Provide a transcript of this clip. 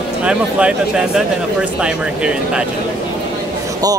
I'm a flight attendant and a first-timer here in pageant. Oh,